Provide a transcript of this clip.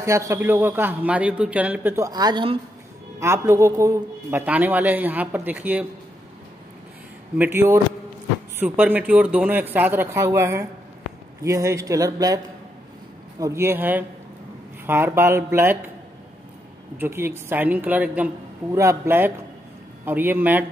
है आप सभी लोगों का हमारे YouTube channel पे। तो आज हम आप लोगों को बताने वाले हैं, यहाँ पर देखिए meteor, super meteor दोनों एक साथ रखा हुआ है। ये है स्टेलर ब्लैक और ये है फायरबॉल ब्लैक, जो कि एक शाइनिंग कलर एकदम पूरा ब्लैक, और ये मैट।